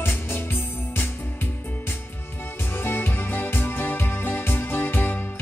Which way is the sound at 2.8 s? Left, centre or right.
Left.